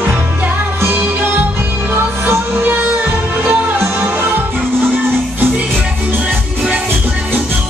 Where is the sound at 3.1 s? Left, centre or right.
Right.